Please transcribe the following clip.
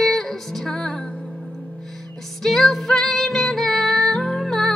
This time, a still frame in our